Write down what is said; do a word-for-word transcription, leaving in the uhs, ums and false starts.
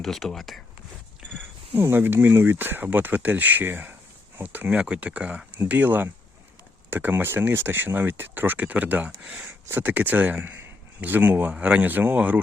Доставати. Ну, на відміну від Абат Ветель ще от м'якоть така біла, така масляниста, ще навіть трошки тверда. Все-таки це зимова, ранньозимова груша.